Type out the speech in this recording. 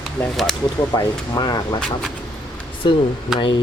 แรงกว่าทั่ว ๆ ไปมากนะครับ ซึ่งใน